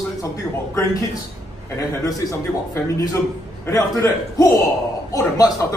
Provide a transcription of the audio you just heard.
Said something about grandkids, and then Heather said something about feminism, and then after that, whoa, all the mud started.